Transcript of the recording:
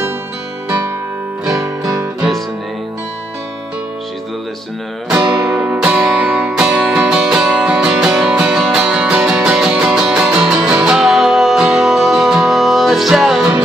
Listening, she's the listener. Oh, show.